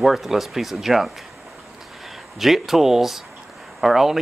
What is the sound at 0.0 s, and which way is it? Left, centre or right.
Speech, centre.